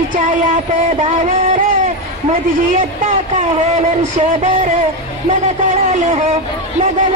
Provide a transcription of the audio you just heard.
या पदावर मोदीजी येता का हो वर्षभर, मग कळालं हो मग.